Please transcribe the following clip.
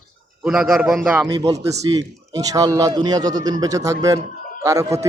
গুনাহগার বান্দা আমি বলতেছি, ইনশাআল্লাহ দুনিয়া যতদিন বেঁচে থাকবেন কারো ক্ষতি।